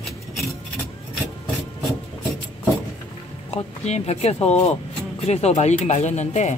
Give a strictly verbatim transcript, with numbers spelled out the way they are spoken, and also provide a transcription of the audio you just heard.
겉짐 벗겨서 그래서 말리긴 말렸는데.